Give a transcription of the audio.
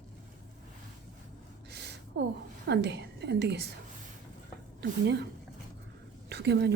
안 돼. 안 되겠어. 나 그냥 두 개만.